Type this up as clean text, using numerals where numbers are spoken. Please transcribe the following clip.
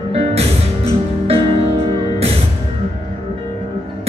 (no speech)